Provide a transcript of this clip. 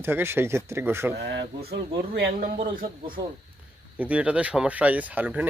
থাকে সেই ক্ষেত্রে গোসল। হ্যাঁ, গোসল গরুর এক নম্বর ঔষধ গোসল। কিন্তু এটাতে সমস্যা, এই ছাল উঠে।